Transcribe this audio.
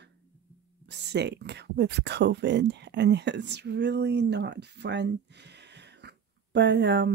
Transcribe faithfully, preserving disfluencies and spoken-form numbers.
sick with COVID, and it's really not fun. But, um,